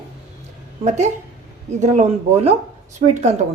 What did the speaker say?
ಮತ್ತು ಇದರಲ್ಲಿ ಒಂದು bowl sweet corn ತೊಗೊಂಡು.